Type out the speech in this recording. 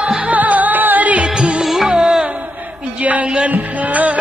Hari tua jangan.